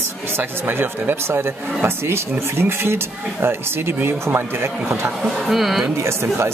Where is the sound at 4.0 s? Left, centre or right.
Right.